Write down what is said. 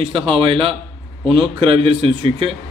Havayla onu kırabilirsiniz çünkü.